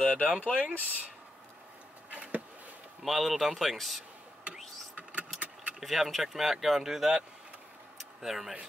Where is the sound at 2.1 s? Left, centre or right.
Right.